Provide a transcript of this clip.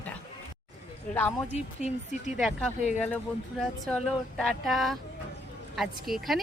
Ramoji film city দেখা হয়ে গেল বন্ধুরা, চলো টাটা, আজকে এখানে।